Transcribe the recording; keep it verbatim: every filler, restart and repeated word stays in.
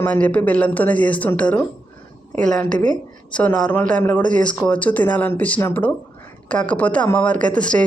అని చెప్పి బెల్లంతోనే చేస్తుంటారు ఇలాంటివి. సో నార్మల్ టైంలో కూడా చేసుకోవచ్చు తినాలనిపించినప్పుడు. కాకపోతే అమ్మవారికి అయితే శ్రేష్ట.